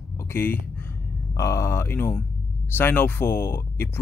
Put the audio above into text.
Okay, you know, sign up for a